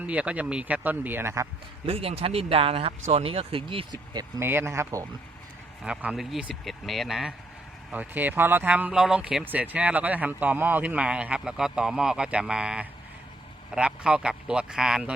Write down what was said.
เดียวก็จะมีแค่ต้นเดียวนะครับ ลึกยังชั้นดินดานนะครับ โซนนี้ก็คือ 21 เมตรนะครับผม นะครับความลึก 21 เมตรนะ โอเค พอเราลงเข็มเสร็จใช่ไหมเราก็จะทำตอหม้อขึ้นมานะครับ แล้วก็ตอหม้อก็จะมา รับเข้ากับตัวคานตัว